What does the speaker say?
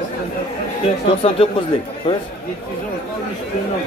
99lik. Xo'sh. 706 62.